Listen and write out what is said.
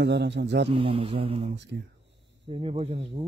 آرام سان، زیادٕ مہٕ لَمَس، زیادٕ مہٕ لَمَس کینٛہہ۔ ہے، مےٚ بَچٲونَس بہٕ۔